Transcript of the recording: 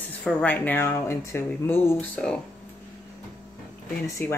This is for right now until we move, so we're gonna see what